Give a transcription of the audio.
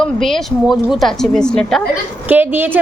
বেশ মজবুত আছে ব্রেসলেটটা। কে দিয়েছে?